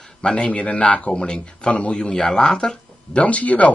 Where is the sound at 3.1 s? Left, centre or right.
Left.